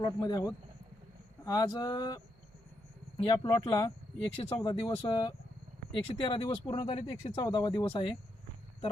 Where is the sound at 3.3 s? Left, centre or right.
Centre.